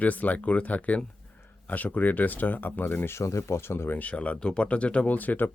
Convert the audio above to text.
Dress like করে থাকেন, আশা করি এই ড্রেসটা আপনাদের নিঃসন্দেহে পছন্দ হবে ইনশাআল্লাহ। দোপাট্টা যেটা বলছি এটা।